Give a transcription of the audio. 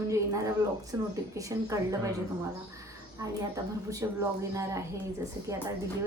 म्हणजे येणाऱ्या ब्लॉगचं नोटिफिकेशन कळलं पाहिजे तुम्हाला. आणि आता भरपूरसे ब्लॉग येणार आहे, जसं की आता डिलिव्हरी.